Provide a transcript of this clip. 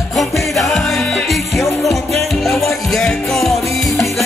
ของพี่ได้อีเขียวก็แก้งแล้วว่าอีแดงก็ดีพี่